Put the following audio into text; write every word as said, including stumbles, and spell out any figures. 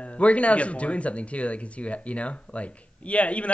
You get Working out is still bored. doing something too, like, 'cause you, you know, like. Yeah, even.